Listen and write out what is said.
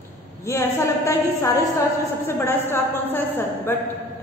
ये ऐसा लगता है कि सारे स्टार्स में सबसे बड़ा स्टार कौन सा है? सन, बट।